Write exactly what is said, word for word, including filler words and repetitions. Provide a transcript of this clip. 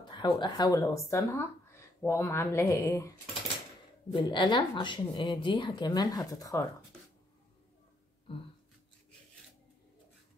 أحاول أوصلها وأقوم عاملاها إيه بالقلم عشان إيه دي كمان هتتخرم.